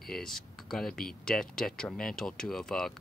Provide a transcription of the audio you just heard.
is going to be detrimental to the